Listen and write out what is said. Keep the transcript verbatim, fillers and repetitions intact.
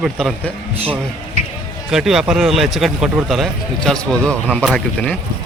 ಬಿಡ್ತಾರಂತೆ. So ಕಟಿ ವ್ಯಾಪಾರರೆಲ್ಲ ಹೆಚ್ಚು ಕಡಿಮೆ ಕೊಟ್ಬಿಡ್ತಾರೆ. ವಿಚಾರಿಸ್ಬೋದು, ಅವ್ರ ನಂಬರ್ ಹಾಕಿರ್ತೀನಿ.